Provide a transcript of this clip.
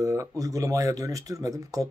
Uygulamaya dönüştürmedim. Kod.